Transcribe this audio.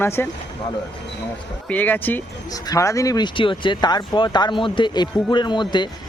আছেন? ভালো আছি, নমস্কার। পেয়ে গেছি। সারাদিনই বৃষ্টি হচ্ছে, তারপর তার মধ্যে এই পুকুরের মধ্যে।